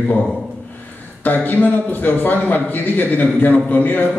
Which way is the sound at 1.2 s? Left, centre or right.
Left.